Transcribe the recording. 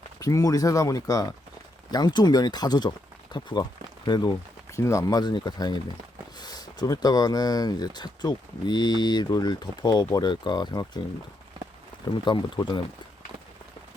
빗물이 새다 보니까 양쪽 면이 다 젖어, 타프가. 그래도 비는 안 맞으니까 다행이네. 좀 이따가는 이제 차 쪽 위를 덮어버릴까 생각 중입니다. 좀 이따 한번 도전해볼게요.